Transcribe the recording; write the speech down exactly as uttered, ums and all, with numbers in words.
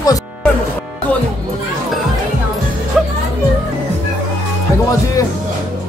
도 아니고. 배동하지?